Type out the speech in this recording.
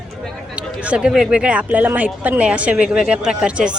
सगळे वेगवेगळे, आपल्याला माहीत पण नाही अशा वेगवेगळ्या प्रकारचे.